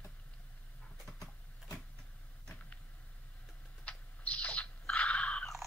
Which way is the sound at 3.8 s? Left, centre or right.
Left.